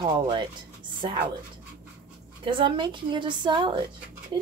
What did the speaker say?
Call it salad, because I'm making it a salad. It